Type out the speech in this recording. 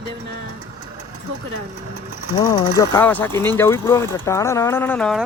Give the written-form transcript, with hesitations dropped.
દેવના છોકરાનું મંદિર. હા, જો કાવાસાકી નિંજા ઉપડો મિત્રો. ટાણા નાણા નાણા નાણા.